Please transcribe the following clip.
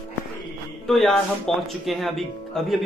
तो यार हम पहुंच चुके हैं अभी अभी।